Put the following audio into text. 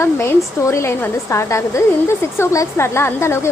Main story line வந்து start ஆகுது. இந்த 6 o'clock ஸ்லாட்ல அந்த அளவுக்கு.